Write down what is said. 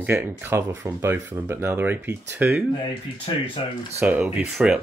I'm getting cover from both of them, but now they're AP2. They're AP2, so... So it'll be 3 up.